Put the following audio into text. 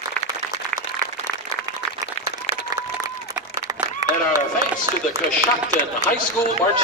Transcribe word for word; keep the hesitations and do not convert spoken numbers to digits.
And our thanks to the Coshocton High School Marching.